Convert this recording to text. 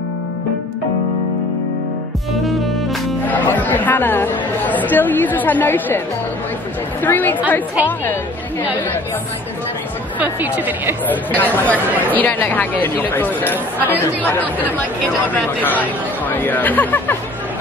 Hannah still uses her Notion. 3 weeks postpartum. Notes for future videos. You don't look haggard, you look gorgeous. I do like a kind of like kid at a birthday party.